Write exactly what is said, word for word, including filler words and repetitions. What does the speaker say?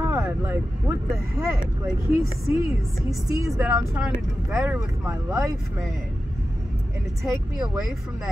Like, what the heck? Like, he sees, he sees that I'm trying to do better with my life, man. And to take me away from that.